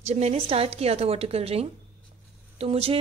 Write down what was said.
जब मैंने स्टार्ट किया था वाटर कलरिंग तो मुझे